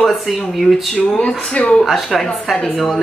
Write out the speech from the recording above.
Assim, um U2. U2. Acho que eu arriscaria.